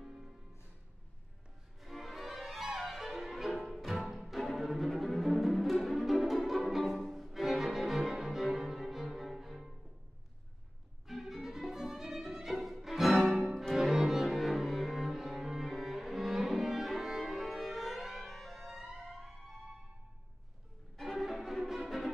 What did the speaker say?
(no speech)